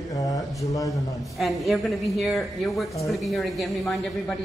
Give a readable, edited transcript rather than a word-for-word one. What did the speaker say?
July the 9th. And you're going to be here, your work's going to be here again. Remind everybody.